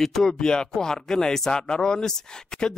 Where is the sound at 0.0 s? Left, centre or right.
Centre.